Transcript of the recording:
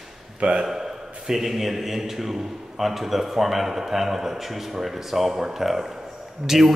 But fitting it onto the format of the panel that choose for it, it's all worked out. Do you